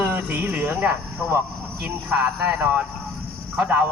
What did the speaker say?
สีเหลืองเนี่ยเขาบอกกินขาดแน่นอน เขาเดา